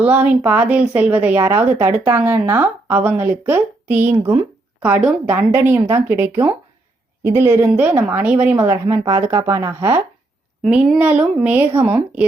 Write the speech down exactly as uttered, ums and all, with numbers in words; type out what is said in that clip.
அல்லாஹ்வின் பாதையில் செல்வதை யாராவது தடுத்தாங்கன்னா அவங்களுக்கு தீங்கும் கடும் தண்டனையும் தான் கிடைக்கும். இதிலிருந்து நம் அனைவரையும் அல்லாஹ் ரஹ்மான் பாதுகாப்பானாக. மின்னலும் மேகமும்.